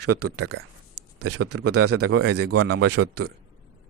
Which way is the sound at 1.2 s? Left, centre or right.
Right.